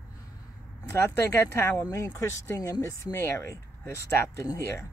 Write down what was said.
So I think that time when me and Christine and Miss Mary had stopped in here.